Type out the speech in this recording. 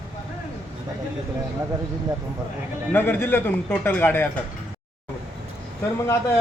इकडे नगर जिल्ह्यातून भरपूर. नगर जिल्ह्यातून टोटल गाड्या येतात. तर मग आता.